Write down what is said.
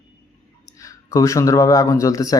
খুবই সুন্দরভাবে আগুন জ্বলতেছে।